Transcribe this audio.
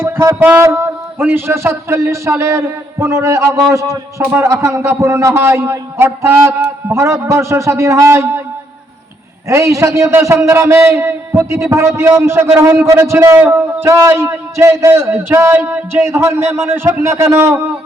পরীক্ষার পর 1947 সালের 15ই আগস্ট সবার আকাঙ্ক্ষা পূর্ণ হয়, অর্থাৎ ভারতবর্ষ স্বাধীন হয়। এই স্বাধীনতা সংগ্রামে প্রতিটি ভারতীয় অংশগ্রহণ করেছিল, চাই যে ধর্মে মানুষ হোক না কেন।